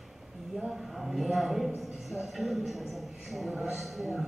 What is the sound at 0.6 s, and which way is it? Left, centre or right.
A man's voice, centre.